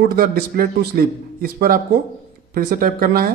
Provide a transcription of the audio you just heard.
Put the display to sleep, इस पर आपको फिर से टाइप करना है।